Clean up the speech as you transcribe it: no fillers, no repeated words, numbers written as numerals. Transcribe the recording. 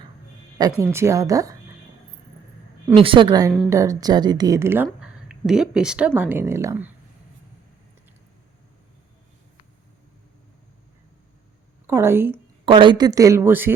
1 ইঞ্চি আদা mixer grinder জারে দিয়ে দিলাম, দিয়ে পেস্টটা বানিয়ে নিলাম। কড়াইতে তেল বসিয়ে।